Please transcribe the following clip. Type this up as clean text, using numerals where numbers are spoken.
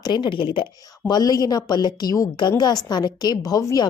ನಡೆಯಲಿದೆ. ಮಲ್ಲಯ್ಯನ ಪಲ್ಲಕ್ಕಿಯು ಗಂಗಾ ಸ್ನಾನಕ್ಕೆ ಭವ್ಯ.